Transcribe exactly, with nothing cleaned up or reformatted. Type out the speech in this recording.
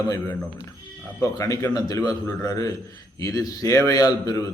வேண்டும் அப்படின்னு. அப்போ கணிக்கண்ணன் தெளிவாக சொல்லிடுறாரு, இது சேவையால் பெறுவது.